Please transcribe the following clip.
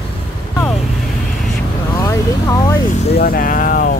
Rồi đi thôi. Đi thôi nào.